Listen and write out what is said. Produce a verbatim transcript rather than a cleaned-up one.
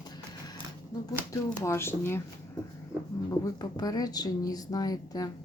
Ну, будьте уважні, бо ви попереджені і знаєте.